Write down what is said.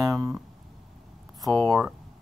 For.